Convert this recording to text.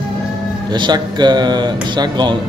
Chaque grand,